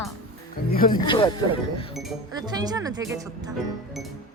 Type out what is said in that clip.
감기 걸릴 것 같지 않아요? 근데 펜션은 되게 좋다.